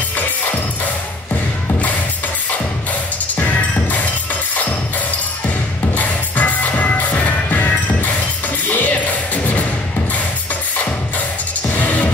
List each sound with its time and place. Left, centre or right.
3.3 s music: left
5.9 s music: left
11.7 s music: left